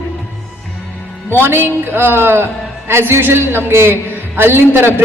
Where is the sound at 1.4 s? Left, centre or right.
Right.